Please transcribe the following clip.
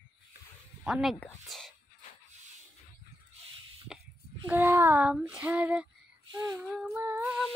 অনেক গাছ। গ্রাম ছাড়া।